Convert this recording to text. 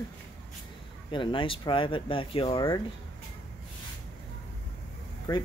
Got a nice private backyard. Great.